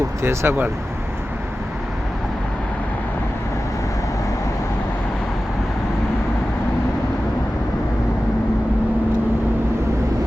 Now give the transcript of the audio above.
대사관.